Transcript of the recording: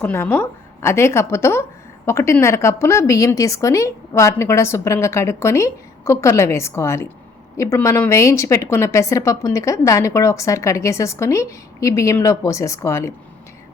కున్నామో అదే కప్పుతో 1.5 కప్పుల బియ్యం తీసుకొని వాటిని కూడా శుభ్రంగా కడుక్కొని కుక్కర్లో వేసుకోవాలి. ఇప్పుడు మనం వేయించి పెట్టుకున్న పెసరపప్పు ఉంది కదా, దాన్ని కూడా ఒకసారి కడిగేసేసుకొని ఈ బియ్యంలో పోసేసుకోవాలి.